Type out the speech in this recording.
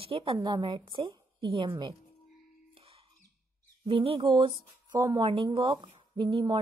के 15 मिनट से PM में। Vinny goes for morning walk. Vinny.